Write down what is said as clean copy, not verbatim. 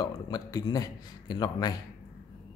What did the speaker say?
Lọ đựng mắt kính này, cái lọ này.